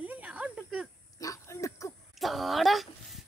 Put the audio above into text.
ഞാൻ എടുക്കും, ഞാൻ എടുക്കും. താടാ.